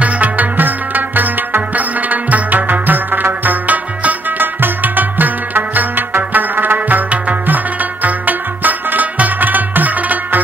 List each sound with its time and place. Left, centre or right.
0.0 s music: right
3.4 s music: right